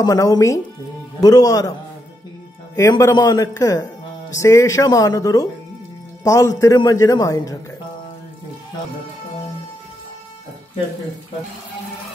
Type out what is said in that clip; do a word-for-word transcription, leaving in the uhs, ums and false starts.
நவமி குருவாரம் எம்பெருமானுக்கு விசேஷமானதொரு பால் திருமஞ்சனம் ஆயின்றிருக்கு.